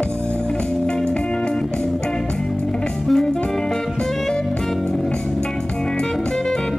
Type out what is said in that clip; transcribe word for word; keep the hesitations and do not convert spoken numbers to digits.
(no speech)